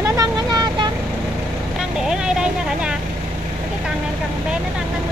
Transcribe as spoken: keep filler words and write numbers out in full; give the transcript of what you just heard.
Nó nâng đó nha Trâm. Đang để ngay đây nha cả nhà. Cái cần này cần ben nó đang nâng.